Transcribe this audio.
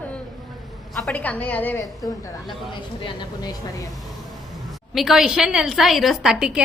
అప్పటికి అన్నయ్య అదే వెళ్తూ ఉంటారు, అన్నపూర్ణేశ్వరి అన్నపూర్ణేశ్వరి అని. మీకు విషయం తెలుసా, ఈరోజు 30K.